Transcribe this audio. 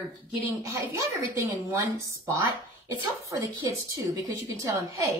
If you have everything in one spot, it's helpful for the kids too, because you can tell them, hey,